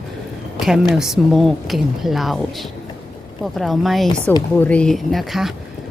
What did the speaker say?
Camel Smoking Lounge พวกเราไม่สูบบุหรี่นะคะ